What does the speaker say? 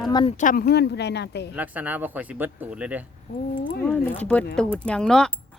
มันชำเฮือนผู้ใดนาแต่ ลักษณะว่าข่อยสิเบิดตูดเลยเด้ โอ้ โอ้ยมันจะเบิดตูดอย่างเนาะ